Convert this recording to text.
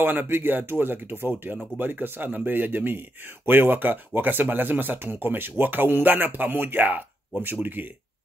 Anapiga hatua za kitofauti, anakubalika sana mbele ya jamii. Kwa hiyo wakasema lazima sasa tumkomeshe, wakaungana pamoja wamshughulikie.